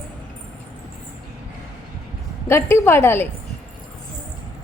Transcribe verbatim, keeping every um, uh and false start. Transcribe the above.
గట్టిగా పాడాలి.